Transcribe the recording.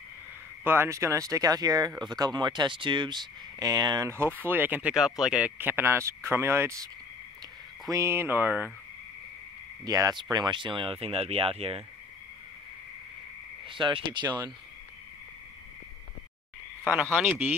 But I'm just gonna stick out here with a couple more test tubes, and hopefully I can pick up like a Camponotus chromeoides queen, or yeah, that's pretty much the only other thing that would be out here. So I just keep chilling. Found a honeybee.